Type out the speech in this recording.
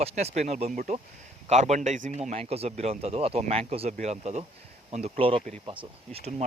ಫಸ್ಟ್ನೇ ಸ್ಪ್ರೇನಲ್ಲಿ ಬಂದ್ಬಿಟ್ಟು carbon ಡೈಸಿಮ್ಮು mancozeb ಇರೋವಂಥದ್ದು ಅಥವಾ ಮ್ಯಾಂಕೋಸಬ್ ಇರೋಂಥದ್ದು, ಒಂದು ಕ್ಲೋರೋಪಿರಿಪಾಸು ಇಷ್ಟನ್ನು.